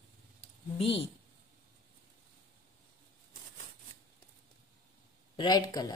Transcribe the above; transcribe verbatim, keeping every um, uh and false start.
B. Red color.